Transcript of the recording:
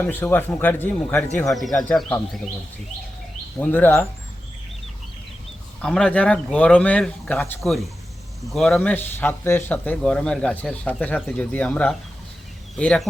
আমি Subhash Mukherjee, Mukherjee horticulture farm থেকে বলছি। বন্ধুরা, আমরা যারা গরমের গাছ করি, গরমের সাথে সাথে, গরমের গাছের সাথে সাথে যদি আমরা এরকম